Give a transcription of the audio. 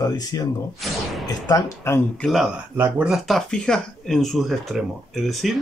Está diciendo, están ancladas. La cuerda está fija en sus extremos, es decir,